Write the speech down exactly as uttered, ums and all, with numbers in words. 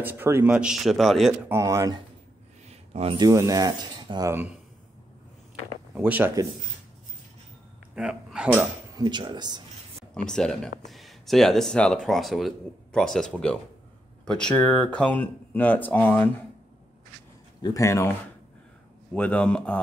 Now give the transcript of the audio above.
That's pretty much about it on, on doing that. Um, I wish I could, yeah, hold on, let me try this. I'm set up now. So yeah, this is how the process, process will go. Put your cone nuts on your panel with them. Uh,